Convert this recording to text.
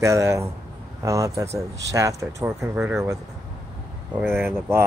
Got a, I don't know if that's a shaft or torque converter with over there in the bottom.